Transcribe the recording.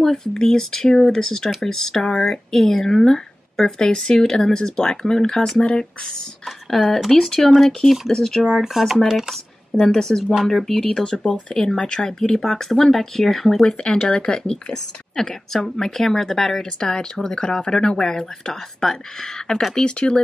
With these two, this is Jeffree Star in Birthday Suit, and then this is Black Moon Cosmetics. These two I'm going to keep. This is Gerard Cosmetics, and then this is Wander Beauty. Those are both in my Try Beauty box. The one back here with Angelica Nyqvist. Okay, so my camera, the battery just died, totally cut off. I don't know where I left off, but I've got these two.